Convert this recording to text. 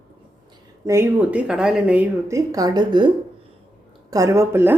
நெய் ஊற்றி, கடாயில் நெய் ஊற்றி கடுகு, கருவேப்பிலை,